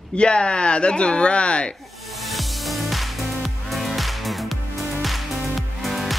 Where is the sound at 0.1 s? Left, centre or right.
Left.